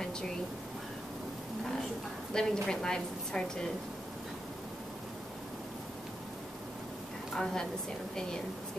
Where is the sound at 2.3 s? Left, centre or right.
Centre.